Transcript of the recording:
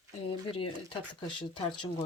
Bir tatlı kaşığı tarçın.